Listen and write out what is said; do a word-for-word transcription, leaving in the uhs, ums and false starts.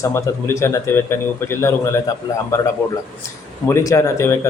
समजताच मुलीच्या नातेवाईकांनी उपजिल्हा रुग्णालयात आपला हंबरडा फोडला. मुलीच्या नातेवाईकांना.